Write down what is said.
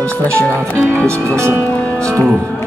Jsem strašně rád, že jsme zase spolu.